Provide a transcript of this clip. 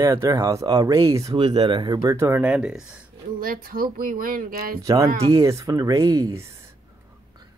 At their house. Rays, who is that? Herberto Hernandez. Let's hope we win, guys. John Diaz from the Rays.